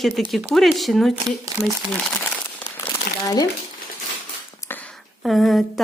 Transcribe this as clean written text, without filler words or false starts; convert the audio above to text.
Є такі курячі, ну ці смачніші. Далі.